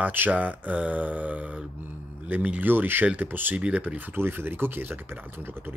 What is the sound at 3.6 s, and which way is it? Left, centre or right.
Speech, right.